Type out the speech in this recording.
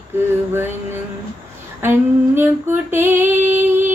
One. अन्य कुठेही.